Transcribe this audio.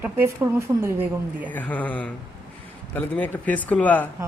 একটা পেজ খুলবো সুন্দরী বেগম দিয়ে। হ্যাঁ। তাহলে তুমি একটা ফেস খুলবা?